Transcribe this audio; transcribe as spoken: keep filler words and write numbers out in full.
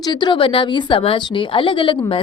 ચિત્રો બનાવી સમાજને અલગ અલગ.